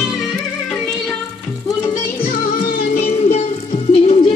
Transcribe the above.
உன்னை நான் இந்த நெஞ்சில்.